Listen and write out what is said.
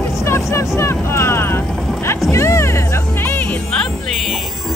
Stop, stop, stop. That's good. Okay, lovely.